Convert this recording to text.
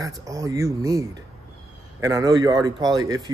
That's all you need. And I know you already probably, if